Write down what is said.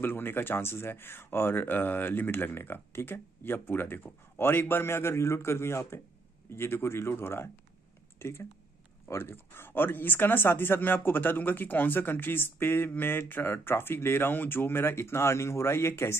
होने का चांसेस है और लिमिट लगने का, ठीक है। यह पूरा देखो, और एक बार मैं अगर रीलोड कर दूं यहाँ पे, ये देखो रीलोड हो रहा है, ठीक है। और देखो, और इसका ना साथ ही साथ मैं आपको बता दूंगा कि कौन सा कंट्रीज पे मैं ट्रैफिक ले रहा हूँ, जो मेरा इतना अर्निंग हो रहा है, ये कैसे।